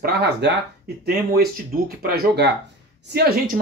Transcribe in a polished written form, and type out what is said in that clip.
Para rasgar e temos este duque para jogar. Se a gente